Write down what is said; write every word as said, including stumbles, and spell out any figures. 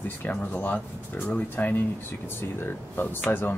These cameras a lot. They're really tiny, as you can see, they're about the size of a